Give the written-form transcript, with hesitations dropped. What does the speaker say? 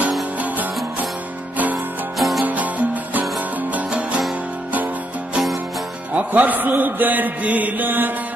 Akarsu derdiyle.